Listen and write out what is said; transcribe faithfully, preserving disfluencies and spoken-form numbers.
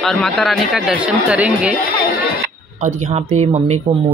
और माता रानी का दर्शन करेंगे। और यहाँ पे मम्मी को।